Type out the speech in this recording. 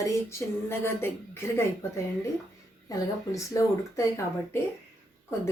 మరీ చిన్నగా దగ్గరగా అయిపోతాయండి. ఎలాగ పులుసులో ఉడుకుతాయి కాబట్టి కొద్దిగా.